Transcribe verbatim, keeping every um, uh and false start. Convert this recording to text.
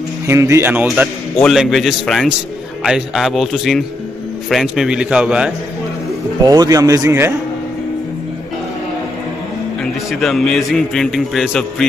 Hindi and all that, all languages, French. I I have also seen French में भी लिखा हुआ है। बहुत ही अमेजिंग है। And this is the amazing printing press of.